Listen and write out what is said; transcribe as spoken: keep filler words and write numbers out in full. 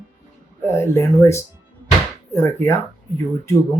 Learnwise ഇറക്കിയ യൂട്യൂബും.